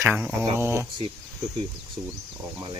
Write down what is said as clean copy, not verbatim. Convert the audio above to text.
ครั้งอ๋อ กับ60ก็คือ 60 ออกมาแล้ว